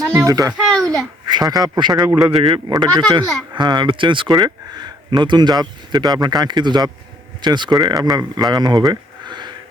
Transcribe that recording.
যেটা শাখা প্রশাখাগুলো যে ওটাকে হ্যাঁ, চেঞ্জ করে নতুন জাত, যেটা আপনার কাঙ্ক্ষিত জাত চেঞ্জ করে আপনার লাগানো হবে।